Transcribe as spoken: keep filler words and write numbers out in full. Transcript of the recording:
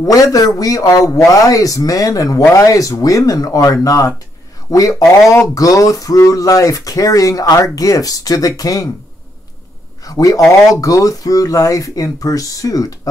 Whether we are wise men and wise women or not, we all go through life carrying our gifts to the King. We all go through life in pursuit.